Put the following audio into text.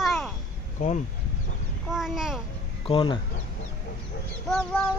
कौन? कौन है? कौन है? वो।